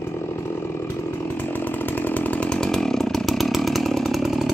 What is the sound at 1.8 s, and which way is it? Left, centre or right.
Chainsaw, left.